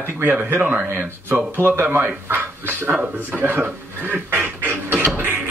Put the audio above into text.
I think we have a hit on our hands. So pull up that mic. For sure, let's go.